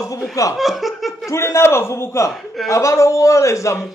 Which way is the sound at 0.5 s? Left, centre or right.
Centre.